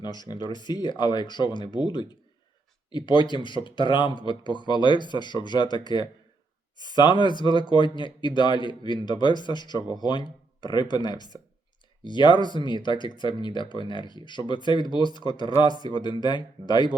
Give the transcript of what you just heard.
Відношенню до Росії, але якщо вони будуть, і потім, щоб Трамп от похвалився, що вже таки саме з Великодня і далі він добився, що вогонь припинився. Я розумію, так як це мені йде по енергії, щоб це відбулося так от раз і в один день, дай.